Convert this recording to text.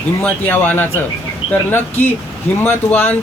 हिम्मत या वाहनाचं. तर नक्की हिम्मत वाहन.